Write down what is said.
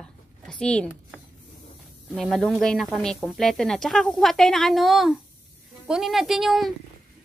Asin. May malunggay na kami. Kompleto na. Tsaka kukuha tayo ng ano. Kunin natin yung